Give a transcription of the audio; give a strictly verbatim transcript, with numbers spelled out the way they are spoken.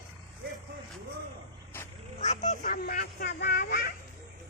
कति छ माछा बाबा?